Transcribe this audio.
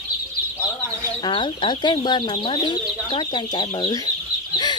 Ở kế bên mà mới biết có trang trại bự.